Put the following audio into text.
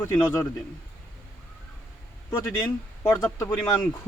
প্রতি নজর দিন। প্রতিদিন পর্যাপ্ত পরিমাণ।